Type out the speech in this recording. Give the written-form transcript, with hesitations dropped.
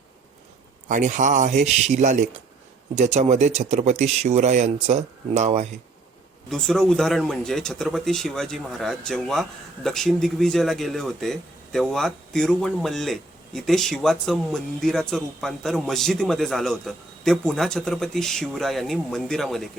आणि हा आहे शिलालेख, ज्याच्यामध्ये छत्रपती शिवरायांचं नाव आहे. दुसरं उदाहरण म्हणजे छत्रपती शिवाजी महाराज जेव्हा दक्षिण दिग्विजयला गेले होते, तेव्हा तिरुवणमल्ले इथे शिवाचं मंदिराचं रूपांतर मस्जिदीमध्ये झालं होतं. ते पुन्हा छत्रपती शिवरायांनी मंदिरामध्ये केलं.